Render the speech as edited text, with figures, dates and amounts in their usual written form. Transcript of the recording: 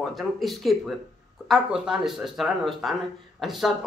Iskipujem. Ako ostane sa strane, ostane, ali sad.